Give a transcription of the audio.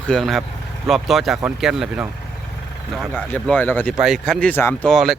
เครื่องนะครับ รอบต่อจากขอนแก่นแหละพี่น้อง นะครับก็เรียบร้อยแล้วก็สิไปคันที่ 3ต่อและ